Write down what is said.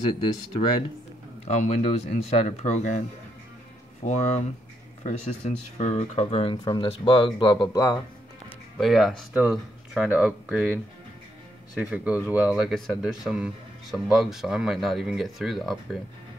Visit this thread on Windows Insider Program forum for assistance for recovering from this bug, blah blah blah. But yeah, still trying to upgrade, see if it goes well. Like I said, there's some bugs, so I might not even get through the upgrade.